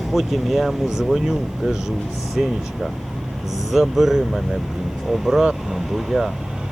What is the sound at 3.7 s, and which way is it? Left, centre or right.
Speech, centre.